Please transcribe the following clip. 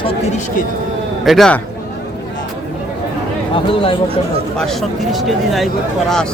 30 KG. এটা? 530 KG live করা আছে।